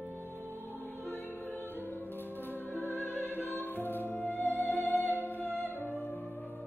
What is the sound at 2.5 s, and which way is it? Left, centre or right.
Music, left.